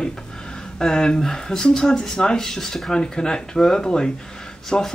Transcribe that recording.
And sometimes it's nice just to kind of connect verbally. So I